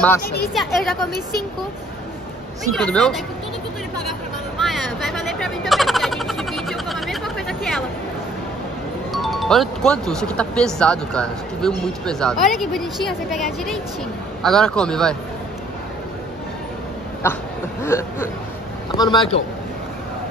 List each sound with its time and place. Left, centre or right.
0.2 s speech: left
0.6 s speech: centre
2.7 s speech: centre
4.6 s a sound: centre
9.1 s speech: centre
17.2 s chuckle: centre